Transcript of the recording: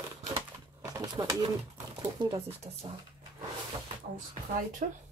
Ich muss mal eben gucken, dass ich das da ausbreite.